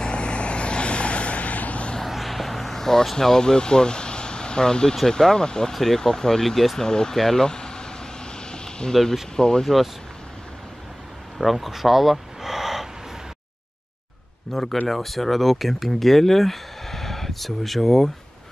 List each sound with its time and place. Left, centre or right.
0.0 s vehicle: left
2.0 s vehicle: centre
5.0 s speech: centre
6.8 s speech: centre
7.4 s vehicle: centre
8.5 s a sound: centre
8.9 s speech: centre
9.4 s speech: centre
11.3 s speech: centre
14.5 s speech: centre